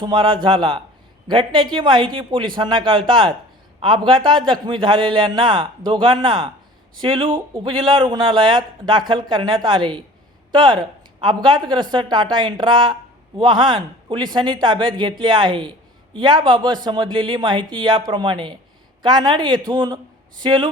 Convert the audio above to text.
सुमारास झाला. घटनेची माहिती पोलिसांना कळताच अपघातात जखमी झालेल्यांना दोघांना सेलू उपजिल्हा रुग्णालयात दाखल करण्यात आले, तर अपघातग्रस्त टाटा इंट्रा वाहन पोलिसांनी ताब्यात घेतले आहे. याबाबत समजलेली माहिती याप्रमाणे: कान्हड येथून सेलू.